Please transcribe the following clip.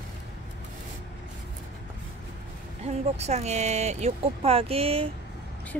행복상에 6 곱하기.